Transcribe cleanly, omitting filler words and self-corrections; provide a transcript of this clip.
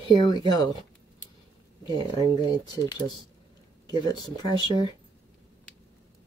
Here we go. Okay, I'm going to just give it some pressure.